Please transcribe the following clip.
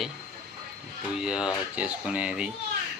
పూజ చేసుకునేది.